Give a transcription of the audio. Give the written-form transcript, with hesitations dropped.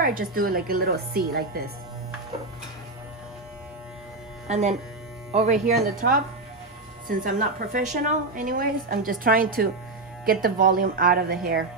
I just do like a little C like this. And then over here on the top, since I'm not professional anyways, I'm just trying to get the volume out of the hair.